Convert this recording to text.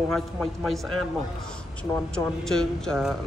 ឲ្យថ្មីថ្មីស្អាតមកឈ្នន់ជន់ជើង។